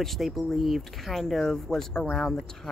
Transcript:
Which they believed kind of was around the time.